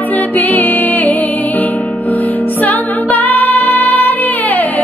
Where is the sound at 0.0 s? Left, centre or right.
Left.